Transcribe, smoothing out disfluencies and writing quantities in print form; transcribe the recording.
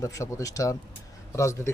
ব্যবসা প্রতিষ্ঠান, রাজনৈতিক।